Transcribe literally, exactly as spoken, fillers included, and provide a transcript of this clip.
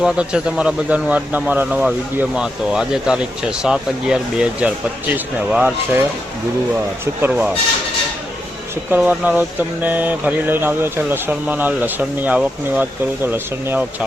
સ્વાગત છે તમારા બધાનું આજના મારા નવા વિડીયોમાં. તો આજે તારીખ છે સાત અગિયાર બે હજાર પચીસને વાર છે ગુરુવાર, શુક્રવાર. શુક્રવારના રોજ તમને ફરી લઈને આવ્યો છે લસણમાં. હાલ લસણની આવકની વાત કરું તો લસણની આવક.